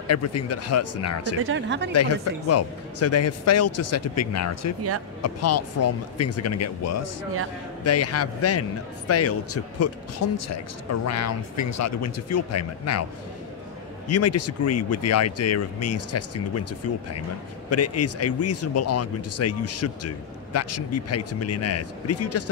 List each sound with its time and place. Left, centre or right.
0.1 s a man's voice: left
1.4 s speech: right
1.9 s a man's voice: left
14.0 s a man's voice: left